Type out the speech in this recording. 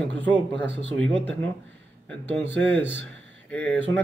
Incluso pues hasta sus bigotes, ¿no? Entonces, es una